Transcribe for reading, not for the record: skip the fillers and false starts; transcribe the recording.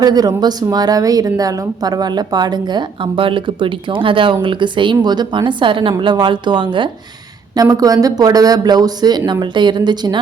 அது ரொம்ப சுமாராகவே இருந்தாலும் பரவாயில்ல, பாடுங்க, அம்பாளுக்கு பிடிக்கும். அதை அவங்களுக்கு செய்யும்போது மனசார நம்மளை வாழ்த்துவாங்க. நமக்கு வந்து புடவை ப்ளவுஸு நம்மள்ட்ட இருந்துச்சுன்னா.